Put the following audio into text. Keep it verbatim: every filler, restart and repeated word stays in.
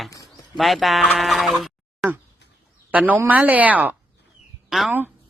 บายบายอ้าวตะนมมาแล้ว เอา